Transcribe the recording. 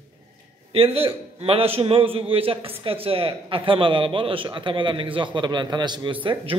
Endi mana shu mavzu bo'yicha qisqacha atamalar bor. O'sha atamalarning izohlari bilan tanishib o'tsak.